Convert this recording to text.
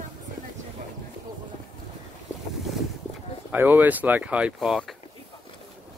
I always like Hyde Park.